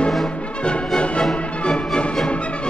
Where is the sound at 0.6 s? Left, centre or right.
Left.